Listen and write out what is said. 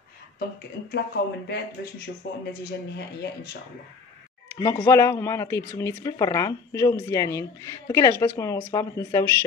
Donc نتلاقاو من بعد باش نشوفوا النتيجة النهائية ان شاء الله. Donc voilà، هما أنا طيبتهم نيت في الفران، جاو مزيانين. Donc الا عجبتكم الوصفة ما تنساوش.